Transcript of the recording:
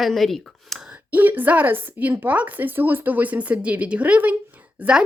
На рік. І зараз він по акції всього 189 гривень.